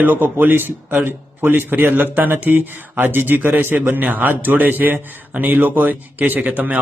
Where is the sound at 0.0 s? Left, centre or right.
Right.